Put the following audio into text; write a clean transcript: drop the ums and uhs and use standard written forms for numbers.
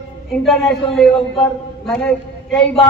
International level पर मैंने कई बार।